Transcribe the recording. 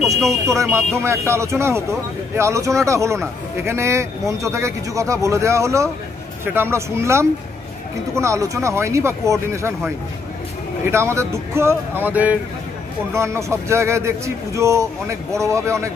প্রশ্ন উত্তরের মাধ্যমে একটা আলোচনা হতো, এই আলোচনাটা হলো না। এখানে মঞ্চ থেকে কিছু কথা বলে দেওয়া হলো, সেটা আমরা শুনলাম, কিন্তু কোনো আলোচনা হয়নি বা কোঅর্ডিনেশন হয়নি। এটা আমাদের দুঃখ। আমাদের অন্যান্য সব জায়গায় দেখছি পুজো অনেক বড়োভাবে অনেক।